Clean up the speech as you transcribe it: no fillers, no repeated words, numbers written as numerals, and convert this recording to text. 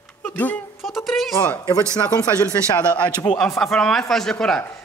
Eu tenho... Falta 3. Ó, eu vou te ensinar como faz de olho fechado. Tipo, a forma mais fácil de decorar.